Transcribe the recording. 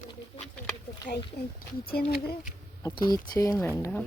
Key chain വേണ്ട.